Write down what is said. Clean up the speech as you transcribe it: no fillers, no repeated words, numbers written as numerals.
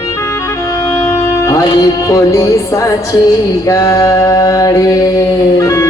आली पोलिसाची गाडी.